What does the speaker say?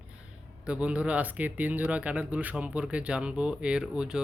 তো বন্ধুরা, আজকে তিন জোড়া কানের দুল সম্পর্কে জানবো, এর ওজন।